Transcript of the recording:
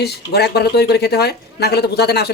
ঘরে একবার হলে তৈরি করে খেতে হয়, না খেলে তো বোঝাতে না আসলে।